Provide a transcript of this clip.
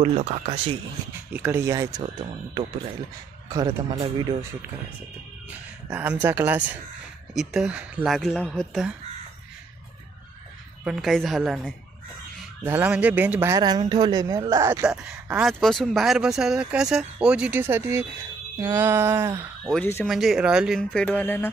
बोललो काकाशी इकडे यायचं होतं म्हणून टोपू राहिलं. खरं तर मला व्हिडिओ शूट करायचं होतं. आमचा क्लास इथं लागला होता, पण काही झाला नाही. झाला म्हणजे बेंच बाहेर आणून ठेवले. मी म्हणलं आता आजपासून बाहेर बसायला कसं OGTसाठी, OGT म्हणजे रॉयल इनफिल्डवाल्यांना.